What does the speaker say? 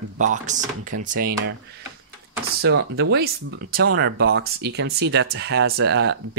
box and container. So the waste toner box, you can see that has a